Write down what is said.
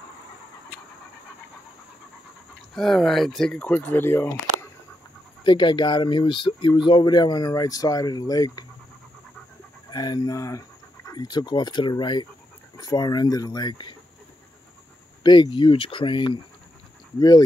All right, take a quick video. I think I got him. He was over there on the right side of the lake, and he took off to the right, far end of the lake. Big, huge crane, really.